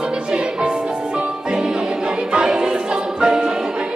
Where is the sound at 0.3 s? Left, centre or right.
Right.